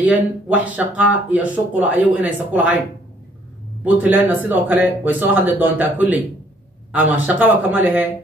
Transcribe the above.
Wax shaqa iyo shuqula ayagu inaysan ku lahayn. Puntlandna sidoo kale way soo hadli doontaa kolley, ama shaqaba kama lehe.